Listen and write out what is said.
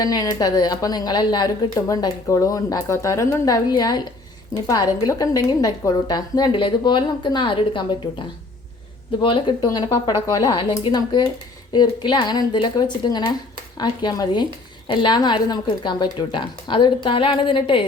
തന്നെയാണ് കേട്ടത്. അപ്പോൾ നിങ്ങളെല്ലാവരും കിട്ടുമ്പോൾ ഉണ്ടാക്കിക്കോളൂ. ഉണ്ടാക്കാത്തവരൊന്നും ഉണ്ടാവില്ല. ഇനിയിപ്പോൾ ആരെങ്കിലുമൊക്കെ ഉണ്ടെങ്കിൽ ഉണ്ടാക്കിക്കോളൂ കേട്ടോ. ഇത് കണ്ടില്ലേ, ഇതുപോലെ നമുക്ക് നാരെടുക്കാൻ പറ്റും കേട്ടോ. ഇതുപോലെ കിട്ടും ഇങ്ങനെ പപ്പടക്കോല, അല്ലെങ്കിൽ നമുക്ക് ഈർക്കില അങ്ങനെ എന്തെങ്കിലുമൊക്കെ വെച്ചിട്ട് ഇങ്ങനെ ആക്കിയാൽ മതി. എല്ലാ നാരും നമുക്ക് എടുക്കാൻ പറ്റും കേട്ടോ. അതെടുത്താലാണ് ഇതിന്.